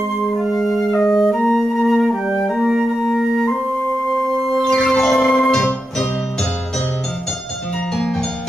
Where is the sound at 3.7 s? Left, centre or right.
Left.